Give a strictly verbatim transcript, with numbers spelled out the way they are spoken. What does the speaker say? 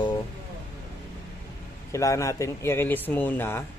Kailangan natin i-release muna.